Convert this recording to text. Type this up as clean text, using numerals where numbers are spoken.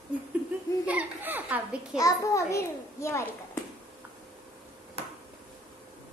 आप भी खेल। अब अभी ये वाली करो।